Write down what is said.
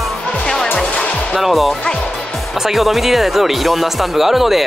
って思いました。なるほど。はい。先ほど見ていただいた通り、いろんなスタンプがあるので。